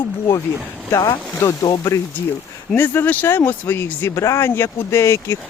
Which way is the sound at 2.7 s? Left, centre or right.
Left.